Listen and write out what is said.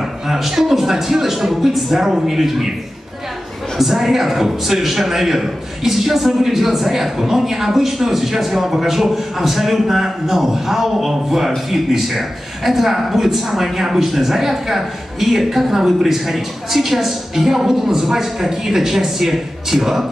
Что нужно делать, чтобы быть здоровыми людьми? Зарядку, совершенно верно. И сейчас мы будем делать зарядку, но не обычную. Сейчас я вам покажу абсолютно ноу-хау в фитнесе. Это будет самая необычная зарядка. И как она будет происходить? Сейчас я буду называть какие-то части тела.